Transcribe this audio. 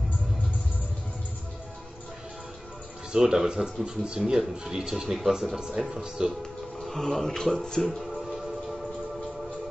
Wieso? Damals hat es gut funktioniert und für die Technik war es einfach das Einfachste. Ah, trotzdem.